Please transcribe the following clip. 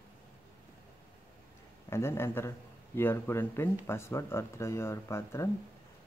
And then enter your current PIN, password, or your pattern.